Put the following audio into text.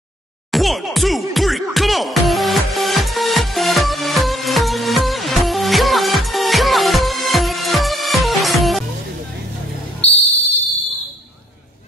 1, 2, 3, come on! Come on, come on.